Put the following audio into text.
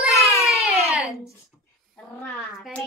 Land! Rock.